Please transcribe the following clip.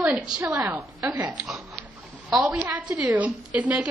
Chill out. Okay. All we have to do is make